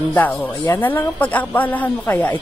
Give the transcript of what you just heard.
Oh, ayan na lang ang pag-abalahan mo kaya.